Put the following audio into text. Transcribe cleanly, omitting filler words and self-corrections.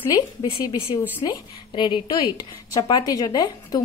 Busy busy usli ready to eat. Chapati ಜೊತೆ.